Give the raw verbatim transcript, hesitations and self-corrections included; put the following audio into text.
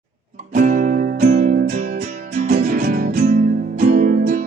(no speech)